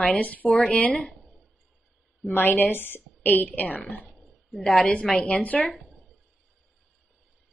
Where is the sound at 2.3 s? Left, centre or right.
Left.